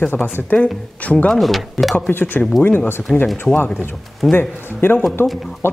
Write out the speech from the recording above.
에서 봤을 때 중간으로 이 커피 추출이 모이는 것을 굉장히 좋아하게 되죠. 근데 이런 것도